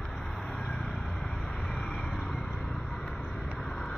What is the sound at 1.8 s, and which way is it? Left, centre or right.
Vehicle, centre.